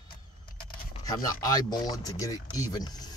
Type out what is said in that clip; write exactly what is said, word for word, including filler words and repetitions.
Having to eyeball it to get it even.